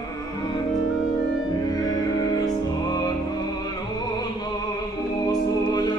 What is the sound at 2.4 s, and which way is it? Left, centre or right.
Music, centre.